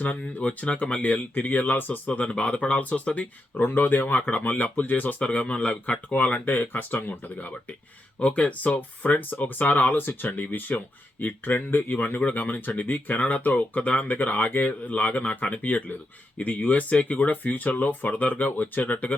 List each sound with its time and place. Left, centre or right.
0.0 s speech: left
3.5 s speech: left
4.0 s speech: left
5.2 s speech: left